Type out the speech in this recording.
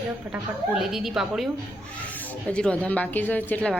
ફટાફટ ફોલી દીધી પાપડીઓ. હજી રોધવાનું બાકી છે. જેટલા.